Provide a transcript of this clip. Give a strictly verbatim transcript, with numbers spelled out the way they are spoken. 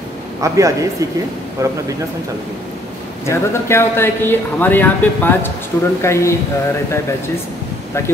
आप भी आ जाइए, सीखिए और अपना बिजनेस संचालन कीजिए। ज़्यादातर क्या होता है कि हमारे यहाँ पे पांच स्टूडेंट का ही रहता है बैचेस, ताकि।